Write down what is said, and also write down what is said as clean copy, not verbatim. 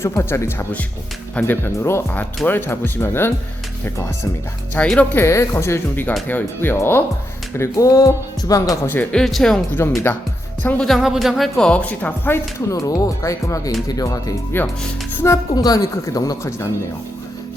소파자리 잡으시고 반대편으로 아트월 잡으시면 될 것 같습니다. 자, 이렇게 거실 준비가 되어 있고요. 그리고 주방과 거실 일체형 구조입니다. 상부장 하부장 할 거 없이 다 화이트 톤으로 깔끔하게 인테리어가 되어 있고요. 수납 공간이 그렇게 넉넉하진 않네요.